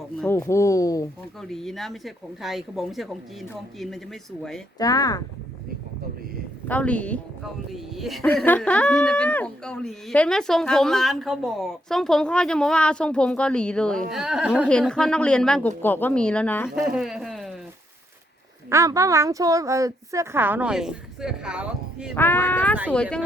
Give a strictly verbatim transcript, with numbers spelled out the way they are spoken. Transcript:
โอ้โห ของเกาหลีนะ ไม่ใช่ของไทยเขาบอกไม่ใช่ของจีนทองจีนมันจะไม่สวย จ้า นี่ของเกาหลี เกาหลี ของเกาหลี นี่นะเป็นของเกาหลี เห็นไหมทรงผม ทางร้านเขาบอก ทรงผมเขาจะบอกว่าเอาทรงผมเกาหลีเลยหนูเห็นเขานักเรียนบ้านกกอกก็มีแล้วนะอ้าวป้าหวังโชว์เอ่อเสื้อขาวหน่อย เสื้อขาวที่ ป้า บอกว่าจะใส่ สวยจัง